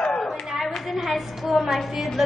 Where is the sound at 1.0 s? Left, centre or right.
Centre.